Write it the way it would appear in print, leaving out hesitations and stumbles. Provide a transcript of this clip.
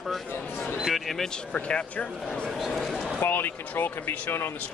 Good image for capture. Quality control can be shown on the screen.